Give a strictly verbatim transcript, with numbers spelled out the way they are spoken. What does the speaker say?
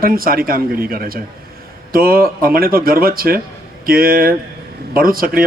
સારી કામગીરી કરે છે. તો અમને તો ગર્વ જ છે કે ભરૂચ સક્રિય.